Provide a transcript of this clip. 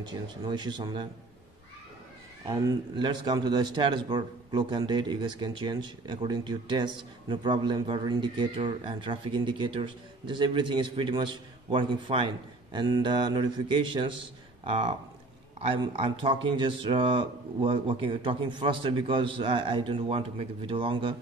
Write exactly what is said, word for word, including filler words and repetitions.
Change, no issues on that. And let's come to the status bar, clock and date. You guys can change according to your test, no problem. Battery indicator and traffic indicators, just everything is pretty much working fine. And uh, notifications, uh, I'm, I'm talking just uh, working talking faster because I, I don't want to make the video longer.